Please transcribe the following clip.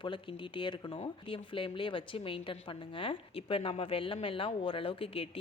போல் கிண்டிகிட்டே இருக்கணும். மீடியம் ஃப்ளேம்லேயே வச்சு மெயின்டைன் பண்ணுங்கள். இப்போ நம்ம வெல்லம் எல்லாம் ஓரளவுக்கு கெட்டி.